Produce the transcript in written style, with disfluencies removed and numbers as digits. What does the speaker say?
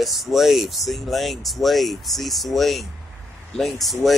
S wave, C links wave, C swing, links wave.